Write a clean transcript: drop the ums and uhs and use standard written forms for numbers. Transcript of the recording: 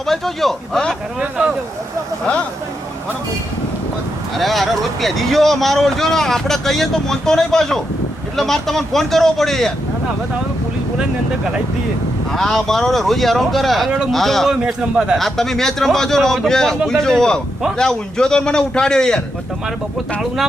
Mobile જોજો. હા? હા? અરે અરે, રોજ પેધી ગયો મારો ઓળખ્યો ને, આપણે કહીએ તો માનતો નહીં પાછો, એટલે મારે તમને ફોન કરવો પડે યાર. ના ના, હવે તો હવે પોલીસ બોલે ને અંદર ગલાઈ જ દઈએ. હા, મારો રોજ હેરાન કરે. હારું હેડો, હું જઉં હવે મેચ રમવા તાર. હા, તમે મેચ રમવા જો ને, હો, તો ફોન બંધ કરી ઊંઝો દેજો. હો. એટલે આ ઊંઝો તો મને ઉઠાડ્યો યાર. પણ તમારે બપોર તાળું ના.